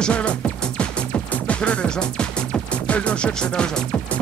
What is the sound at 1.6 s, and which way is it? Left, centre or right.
Speech, left.